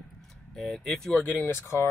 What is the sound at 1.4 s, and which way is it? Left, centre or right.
Speech, left.